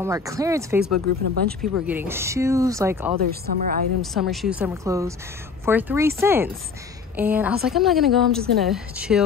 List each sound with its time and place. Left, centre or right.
0.0 s speech: centre
0.7 s speech: right
1.6 s speech: centre
3.2 s speech: right
4.0 s a woman's voice: centre